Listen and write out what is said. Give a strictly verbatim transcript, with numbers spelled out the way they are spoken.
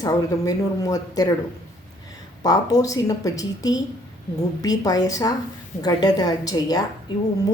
ಸಾವಿರದ ಒಂಬೈನೂರ ಮೂವತ್ತೆರಡು. ಪಾಪೋಸಿನ ಫಜೀತಿ, ಗುಬ್ಬಿ ಪಾಯಸ, ಗಡ್ಡದ ಅಜ್ಜಯ್ಯ ಇವು.